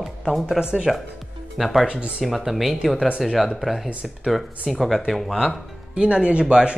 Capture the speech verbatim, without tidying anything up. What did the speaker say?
Está um tracejado. Na parte de cima também tem o tracejado para receptor cinco H T um A e na linha de baixo.